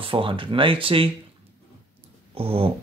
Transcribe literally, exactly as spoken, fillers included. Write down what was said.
four hundred and eighty or